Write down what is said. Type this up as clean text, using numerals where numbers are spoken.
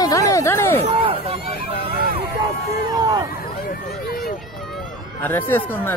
కానీ కానీ రెస్ట్ చేసుకుంటున్నాడు.